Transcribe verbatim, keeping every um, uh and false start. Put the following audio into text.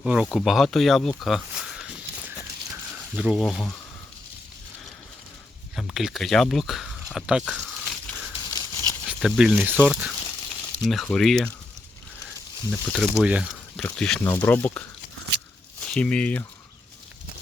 Року багато яблук, а другого там кілька яблук, а так стабільний сорт, не хворіє, не потребує практично обробок хімією.